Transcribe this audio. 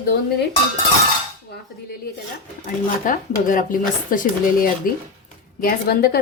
2 minute वाफ दिलेली आहे त्याला आणि मग आता भगर आपली मस्त शिजलेली आहे अगदी. गॅस बंद कर.